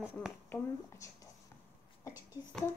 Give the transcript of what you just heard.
Unuttum açıkçası.